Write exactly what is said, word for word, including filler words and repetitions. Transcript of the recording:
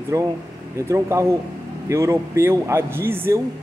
Entrou, entrou um carro europeu a diesel.